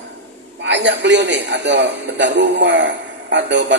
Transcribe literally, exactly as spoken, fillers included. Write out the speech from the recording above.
Banyak beliau nih, ada bedah rumah, ada.